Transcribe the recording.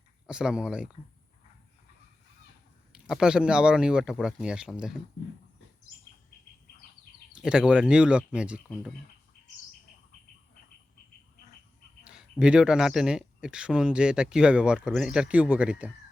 আসসালামু আলাইকুম। আপনার সামনে আবারও নিউ একটা প্রোডাক্ট নিয়ে আসলাম। দেখেন, এটাকে বলে new lock magic condom. ভিডিওটা না টেনে একটু শুনুন যে এটা কীভাবে ব্যবহার করবেন, এটার কী উপকারিতা।